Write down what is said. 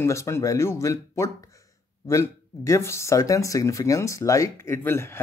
Investment value will give certain significance, like it will